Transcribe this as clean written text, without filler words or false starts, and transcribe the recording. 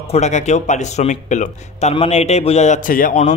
টাকা কেউ পারিশ্রমিক পেল। তার মানে এটাই বোঝা যাচ্ছে যে।